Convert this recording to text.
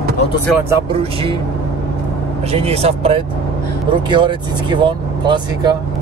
Auto si len zabrúči a ženie sa vpred. Ruky hore, cicky von, klasika.